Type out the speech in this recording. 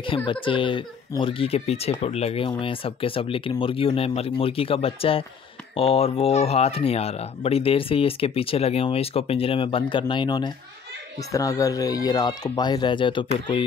देखें बच्चे मुर्गी के पीछे लगे हुए हैं सबके सब, लेकिन मुर्गी उन्हें मुर्गी का बच्चा है और वो हाथ नहीं आ रहा। बड़ी देर से ये इसके पीछे लगे हुए हैं, इसको पिंजरे में बंद करना है इन्होंने। इस तरह अगर ये रात को बाहर रह जाए तो फिर कोई।